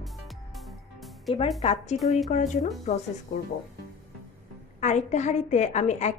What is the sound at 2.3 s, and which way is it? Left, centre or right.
A woman's voice, left.